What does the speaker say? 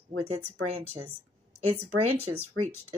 with its branches. Its branches reached